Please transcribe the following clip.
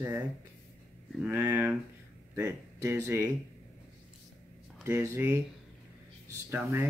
Sick, man, bit dizzy, stomach.